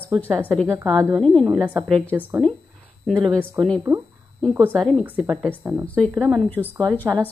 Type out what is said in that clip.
పసుపు సరిగా కాదు అని నేను ఇలా సపరేట్ చేసుకొని ఇందులో వేసుకొని ఇప్పుడు ఇంకోసారి మిక్సీ పట్టేస్తాను. సో ఇక్కడ మనం చూసుకోవాలి, చాలా.